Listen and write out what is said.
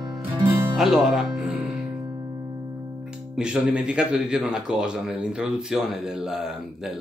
Allora, mi sono dimenticato di dire una cosa nell'introduzione del